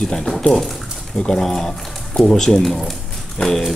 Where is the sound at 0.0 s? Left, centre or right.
Centre.